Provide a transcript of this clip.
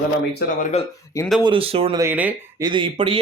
முதலமைச்சர் அவர்கள். இந்த ஒரு சூழ்நிலையிலே இது இப்படியே.